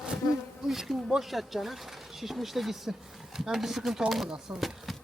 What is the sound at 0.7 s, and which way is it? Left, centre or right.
Speech, centre.